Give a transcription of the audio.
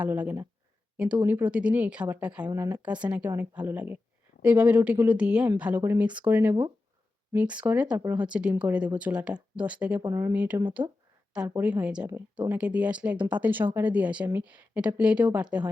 ভালো লাগে না। কিন্তু উনি প্রতিদিনই এই খাবারটা খায়। ওনার কাছে নাকি অনেক ভালো লাগে। তো এইভাবে রুটিগুলো দিয়ে আমি ভালো করে মিক্স করে নেব। মিক্স করে তারপরে হচ্ছে ডিম করে দেবো চুলাটা 10 থেকে 15 মিনিটের মতো, তারপরেই হয়ে যাবে। তো ওনাকে দিয়ে আসলে একদম পাতিল সহকারে দিয়ে আসি আমি, এটা প্লেটেও বাড়তে হয়।